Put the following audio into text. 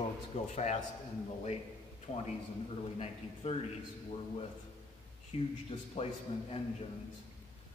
Boats go fast in the late 20s and early 1930s were with huge displacement engines.